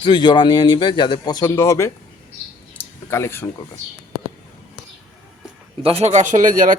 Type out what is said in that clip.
জোড়া নিয়ে নিবে, যাদের পছন্দ হবে কালেকশন করবে। দর্শক, আসলে যারা